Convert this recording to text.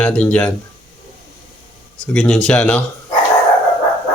Natin dyan. So, ganyan siya, no?